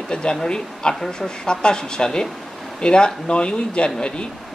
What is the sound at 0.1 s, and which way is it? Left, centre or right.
Speech, centre.